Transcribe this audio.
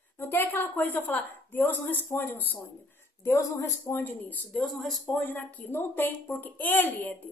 Não tem aquela coisa de eu falar, Deus não responde no sonho, Deus não responde nisso, Deus não responde naquilo. Não tem, porque Ele é Deus.